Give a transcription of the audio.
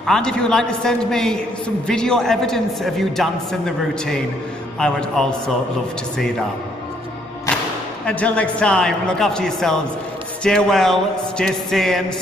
And if you would like to send me some video evidence of you dancing the routine, I would also love to see that. Until next time, look after yourselves, stay well, stay sane,